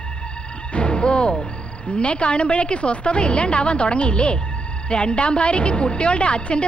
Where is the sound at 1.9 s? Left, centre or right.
Left.